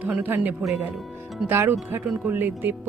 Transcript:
ধনধান্যে ভরে গেল। দ্বার উদ্ঘাটন করলে দেব।